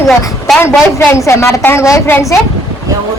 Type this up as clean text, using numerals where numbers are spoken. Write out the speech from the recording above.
ત્રણ બોયફ્રેન્ડ છે મારા, ત્રણ બોયફ્રેન્ડ છે. હું.